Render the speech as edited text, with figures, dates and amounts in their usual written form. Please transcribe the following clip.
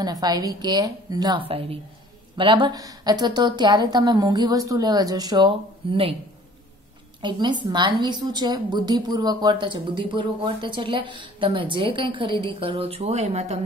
મને ફાવી કે ન ફાવી, બરાબર? અથવા તો ત્યારે તમે મોંઘી વસ્તુ લેવા જશો નહીં. It means માનવી શું છે? બુદ્ધિપૂર્વક વર્તે છે. બુદ્ધિપૂર્વક વર્તે છે એટલે તમે જે કંઈ ખરીદી કરો છો એમાં તમને